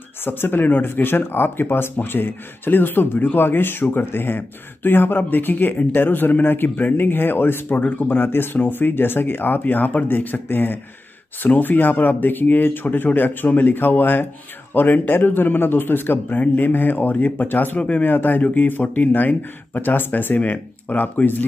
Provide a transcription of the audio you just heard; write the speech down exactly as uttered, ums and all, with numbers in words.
सबसे पहले नोटिफिकेशन आपके पास पहुंचे। चलिए दोस्तों, वीडियो को आगे शुरू करते हैं। तो यहाँ पर आप देखेंगे एंटेरोजर्मिना की ब्रांडिंग है और इस प्रोडक्ट को बनाती है सनोफी, जैसा कि आप यहाँ पर देख सकते हैं। सनोफी यहाँ पर आप देखेंगे छोटे छोटे अक्षरों में लिखा हुआ है और एंटेरोजर्मिना दोस्तों इसका ब्रांड नेम है और ये पचास रुपये में आता है, जो कि फोर्टी नाइन पचास पैसे में, और आपको इजीली।